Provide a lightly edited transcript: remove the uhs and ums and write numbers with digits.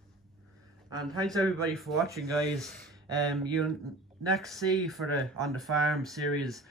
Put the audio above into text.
And thanks everybody for watching, guys. You'll next see for the On the Farm series.